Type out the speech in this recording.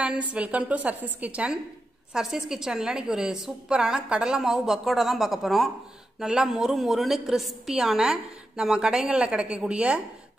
Friends, welcome to Sarsi's kitchen. Sarsi's கிச்சனில் இன்றைக்கி ஒரு சூப்பரான கடலை மாவு பக்கோடா தான் பார்க்க போகிறோம். நல்லா மொறு மொறுன்னு கிறிஸ்பியான நம்ம கடைகளில் கிடைக்கக்கூடிய